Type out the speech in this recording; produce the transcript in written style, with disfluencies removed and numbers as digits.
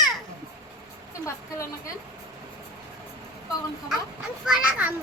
তুমি ভাত খেলে না কেন? কখন খাবা? আমি পরে খাবো।